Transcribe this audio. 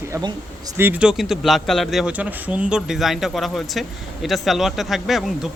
এবং স্লিভসটাও কিন্তু black colour দেওয়া হয়েছে, অনেক সুন্দর ডিজাইনটা করা হয়েছে। এটা সালোয়ারটা থাকবে এবং।